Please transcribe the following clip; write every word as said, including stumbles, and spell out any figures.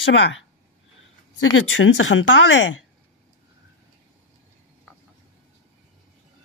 是吧？这个裙子很大嘞。